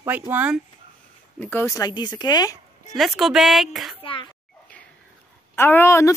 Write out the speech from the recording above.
White one. It goes like this, okay? Let's go back. Aro.